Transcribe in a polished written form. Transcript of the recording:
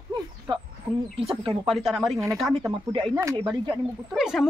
Kung kinsa pud kay mo palit ana, Maring, nga nagamit naman pud ay na nga ibaligya nimo gutro. Sa.